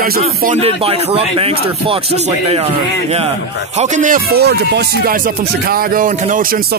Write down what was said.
Guys are funded by corrupt bankster fucks just like they are. Yeah. How can they afford to bust you guys up from Chicago and Kenosha and stuff?